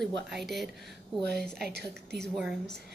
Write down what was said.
What I did was I took these worms.